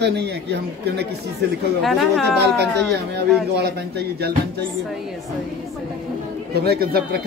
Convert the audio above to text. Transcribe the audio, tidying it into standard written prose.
नहीं है कि हम किसने किस चीज से लिखा हुआ है। वो तो बोलते हैं बाल पेन चाहिए हमें, अभी इंक वाला पेन चाहिए, जेल पेन चाहिए। सही है, सही है, सही है। तो हमने कंसेप्ट रखा।